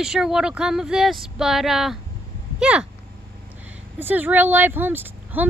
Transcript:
Sure what'll come of this, but yeah. This is real life home.